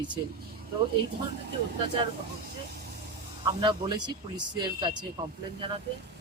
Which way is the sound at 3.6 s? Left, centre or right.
Centre.